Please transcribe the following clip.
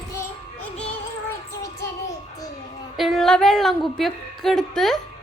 ഉള്ള വെള്ളം കുപ്പിയൊക്കെ എടുത്ത്.